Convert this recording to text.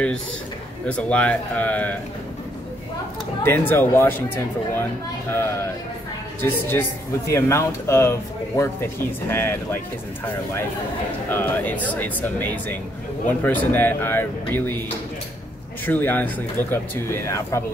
There's a lot. Denzel Washington, for one. Just with the amount of work that he's had, like his entire life, it's amazing. One person that I really, truly, honestly look up to, and I probably